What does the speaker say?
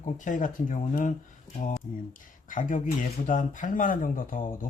Ti 같은 경우는 가격이 얘보다 한 8만원 정도 더.